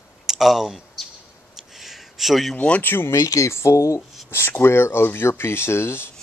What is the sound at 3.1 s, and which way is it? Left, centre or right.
Speech, left.